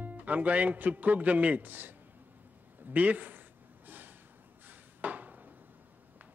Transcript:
I'm going to cook the meat. Beef.